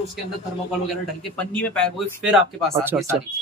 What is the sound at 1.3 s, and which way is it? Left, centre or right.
Speech, centre.